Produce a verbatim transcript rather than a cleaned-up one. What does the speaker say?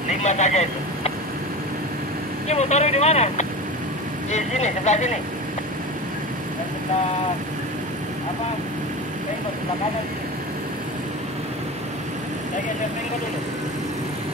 Lima saja itu. Ini motornya di mana? Di sini, sebelah sini. Dan sebelah apa? Tengok sebelah kanan sini. Saya geser tengok dulu.